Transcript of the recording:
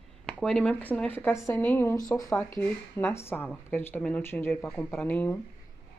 Com ele mesmo, porque senão ia ficar sem nenhum sofá aqui na sala. Porque a gente também não tinha dinheiro pra comprar nenhum.